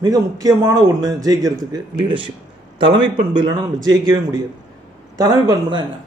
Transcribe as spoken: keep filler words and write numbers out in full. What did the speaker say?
மிக முக்கியமான ஒன்று ஜெயிக்கிறதுக்கு லீடர்ஷிப். தலைமை பண்பு இல்லைன்னா நம்ம ஜெயிக்கவே முடியாது. தலைமை பண்புனா என்ன?